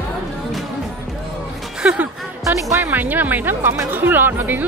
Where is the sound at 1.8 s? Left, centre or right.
Centre.